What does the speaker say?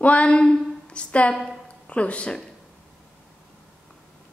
One Step Closer.